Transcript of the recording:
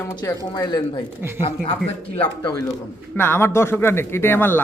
মুচিয়া কমাইলেন ভাই, আপনার কি লাভটা হইলো কোন? না, আমার দর্শকরা নেই, এটাই আমার লাভ।